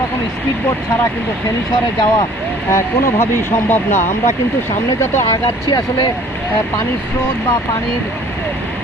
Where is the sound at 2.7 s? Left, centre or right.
Left.